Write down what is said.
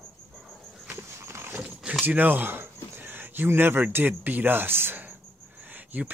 Because you know, you never did beat us. You